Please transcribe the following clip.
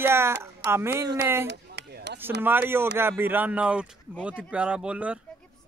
अमीन ने, शनवारी हो गया अभी रन आउट। बहुत ही प्यारा बॉलर।